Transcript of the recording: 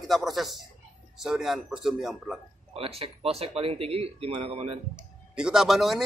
Kita proses sesuai dengan prosedur yang berlaku. Polsek paling tinggi di mana, Komandan? Di Kota Bandung ini.